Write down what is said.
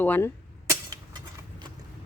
วน